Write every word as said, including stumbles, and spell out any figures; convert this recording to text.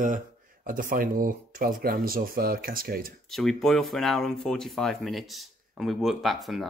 Uh, add the final twelve grams of uh, Cascade. So we boil for an hour and forty-five minutes and we work back from that.